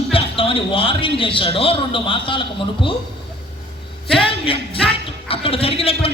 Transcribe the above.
చంపేస్తామని warning చేశాడో 2 మాసాలకు మునుపు, same exact అక్కడ జరిగినటువంటి.